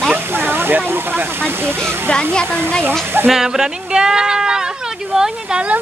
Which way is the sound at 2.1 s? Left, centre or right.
Centre.